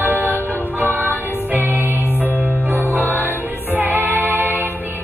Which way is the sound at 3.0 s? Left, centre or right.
Left.